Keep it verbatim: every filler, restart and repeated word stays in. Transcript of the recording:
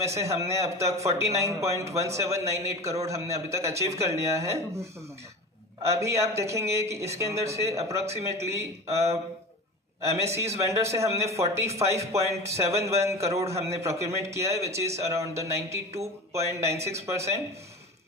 में से हमने अब तक उनतालीस point one seven nine eight crore हमने अभी तक अचीव कर लिया है। अभी आप देखेंगे कि इसके अंदर से approximately M S Cs vendor से हमने पैंतालीस पॉइंट सात एक करोड़ हमने प्रोक्योरमेंट किया है, which is around the ninety two point nine six percent.